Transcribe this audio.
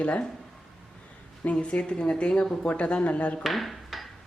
நீங்கள் சேர்த்துக்கோங்க. தேங்காய் பூ போட்டால் தான் நல்லாயிருக்கும்.